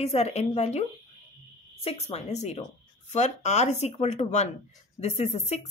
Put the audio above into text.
Is our n value? 6 minus 0. For r is equal to 1, this is a 6.